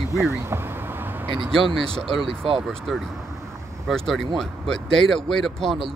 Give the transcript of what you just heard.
Weary, and the young men shall utterly fall. Verse 30. Verse 31. But they that wait upon the